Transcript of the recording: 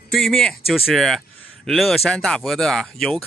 对面就是乐山大佛的游客。